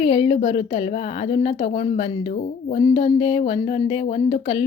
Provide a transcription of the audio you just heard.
ಎಳ್ಳು ಬರುತ್ತಲ್ವ, ಅದನ್ನು ತಗೊಂಡು ಬಂದು ಒಂದೊಂದೇ ಒಂದೊಂದೇ ಒಂದು ಕಲ್ಲು.